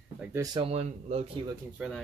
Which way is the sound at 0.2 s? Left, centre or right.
Centre.